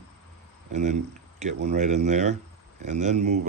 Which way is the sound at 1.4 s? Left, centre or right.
Centre.